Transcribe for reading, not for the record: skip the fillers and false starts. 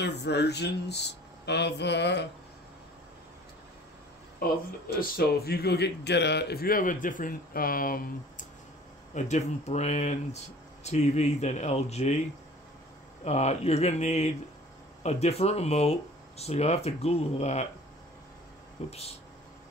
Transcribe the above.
Versions of so if you go get a, if you have a different brand TV than LG, you're gonna need a different remote. So you'll have to Google that. Oops.